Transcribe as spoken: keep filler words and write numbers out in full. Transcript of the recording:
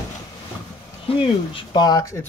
Huge box. It's